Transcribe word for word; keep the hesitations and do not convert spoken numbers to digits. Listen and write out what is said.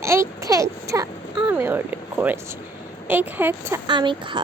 এই কেকটা আমি অর্ডার করেছি। এই কেকটা আমি খাবো।